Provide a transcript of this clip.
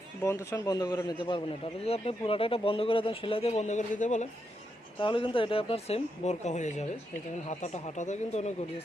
বন্ধ চান বন্ধ করে নিতে পারবেন। এটা যদি আপনি পুরাটা এটা বন্ধ করে দেন, সেলাই দিয়ে বন্ধ করে দিতে বলেন, তাহলে কিন্তু এটা আপনার সেম বোরকা হয়ে যাবে। এই দেখেন হাতাটা কিন্তু অনেক গর্জিয়াস।